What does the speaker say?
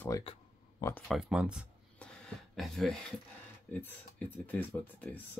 Like, what, 5 months? Anyway, it is what it is.